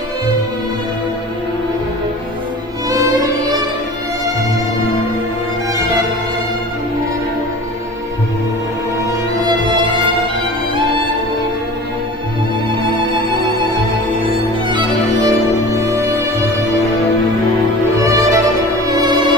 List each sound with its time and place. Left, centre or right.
2.9 s music: centre
14.7 s music: centre
18.0 s music: centre